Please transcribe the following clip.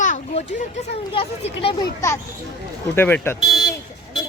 गोचीसारखे sunglasses इकडे भेटतात. कुठे भेटतात? इथे.